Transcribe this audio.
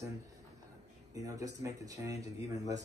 And, you know, just to make the change and even less.